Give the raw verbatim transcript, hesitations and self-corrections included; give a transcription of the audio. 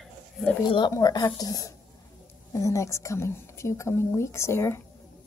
They'll be a lot more active in the next coming few coming weeks here.